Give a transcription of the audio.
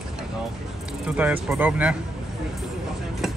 Tutaj jest podobnie.